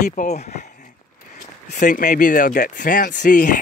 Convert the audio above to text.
People think maybe they'll get fancy.